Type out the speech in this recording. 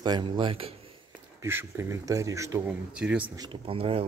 Ставим лайк, пишем комментарии, что вам интересно, что понравилось.